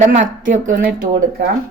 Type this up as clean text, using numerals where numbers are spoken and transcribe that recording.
മത്തിയൊക്കെ ഒന്ന് ഇട്ട് കൊടുക്കാം.